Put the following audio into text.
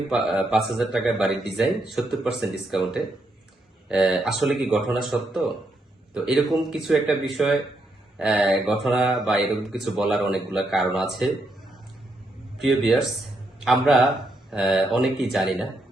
5,000 টাকায় বাড়ির ডিজাইন 70% ডিসকাউন্টে। আসলে কি ঘটনা সত্য? তো এরকম কিছু একটা বিষয়, ঘটনা বা এরকম কিছু বলার অনেকগুলা কারণ আছে। প্রিয় ভিউয়ার্স, আমরা অনেকেই জানি না।